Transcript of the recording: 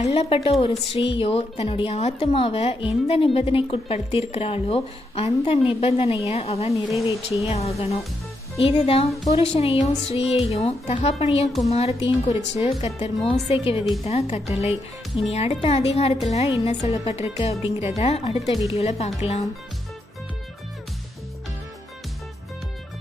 தள்ளப்பட்ட ஒரு ஸ்திரீயோ தன்னுடைய ஆத்மாவை எந்த நிபந்தனைக்குட்படுத்தியிருக்கிறாளோ அந்த நிபந்தனையை அவ நிறைவேற்றியே ஆகணும். இதுதான் புருஷனையும் ஸ்திரீயையும் தகப்பனையும் குமாரத்தையும் குறித்து கர்த்தர் மோசேக்கு விதித்த கட்டளை. இனி அடுத்த அதிகாரத்தில் என்ன சொல்லப்பட்டிருக்கு அப்படிங்கிறத அடுத்த வீடியோவில் பார்க்கலாம்.